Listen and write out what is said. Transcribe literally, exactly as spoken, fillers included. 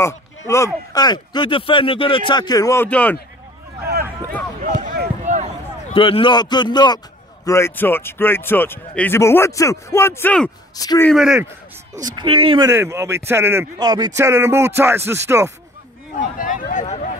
Love. Hey, good defending, good attacking. Well done. Good knock, good knock. Great touch, great touch. Easy ball. One, two, one, two. Screaming him, screaming him. I'll be telling him, I'll be telling him all types of stuff.